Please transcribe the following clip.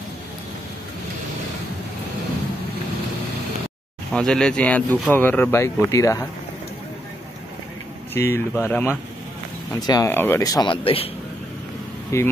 हजुरले चाहिँ यहाँ दुःख गरेर बाइक घोटिरह चिल पारामा, मान्छे अगाडि समात्दै।